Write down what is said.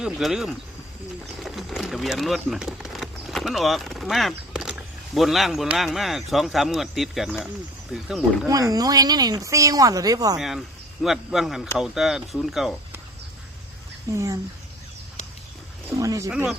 ลืมก็ลืม ทะเบียนรถน่ะ มันออกมา บนล่างบนล่างมาสองสามงวดติดกันนะถึงข้างบนข้างล่าง หนูเห็นนี่นี่สี่งวดแล้วเด้พ่อ แม่นงวดว่างหันเขาแต่09 แม่น งวดนี้สิ มันว่า